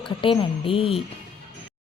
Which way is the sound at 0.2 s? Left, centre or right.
Centre.